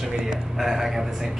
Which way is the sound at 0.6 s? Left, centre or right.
Centre.